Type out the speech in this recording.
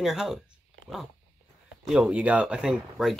In your house. Well, you got, I think, right.